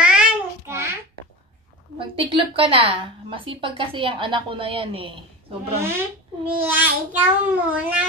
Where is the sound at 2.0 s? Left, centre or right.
Right.